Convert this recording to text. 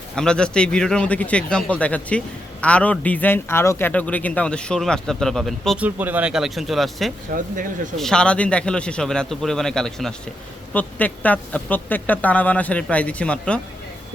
আমরা জাস্ট এই ভিডিওটার মধ্যে কিছু এক্সাম্পল দেখাচ্ছি। আরও ডিজাইন, আরও ক্যাটাগরি কিন্তু আমাদের শোরুমে আসতে আপনারা পাবেন। প্রচুর পরিমাণে কালেকশন চলে আসছে। সারাদিন দেখালে শেষ হবে না। সারাদিন দেখালেও শেষ হবে না, এত পরিমাণে কালেকশন আসছে। প্রত্যেকটা প্রত্যেকটা তানাবানা শাড়ির প্রাইস দিচ্ছি মাত্র।